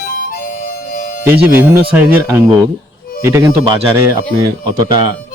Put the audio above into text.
এই যে বিভিন্ন সাইজের আঙ্গুর, এটা কিন্তু বাজারে আপনি অতটা